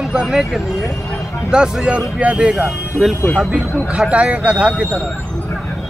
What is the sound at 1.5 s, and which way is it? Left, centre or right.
Speech, centre.